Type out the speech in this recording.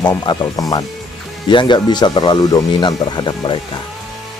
Mom atau teman. Ia nggak bisa terlalu dominan terhadap mereka.